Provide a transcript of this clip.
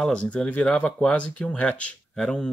Então ele virava quase que um hatch. Era um